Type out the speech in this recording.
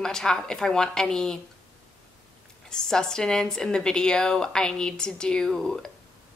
Much have, if I want any sustenance in the video, I need to do